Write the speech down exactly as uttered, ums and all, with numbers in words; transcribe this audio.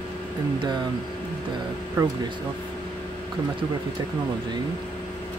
In the, the progress of chromatography technology.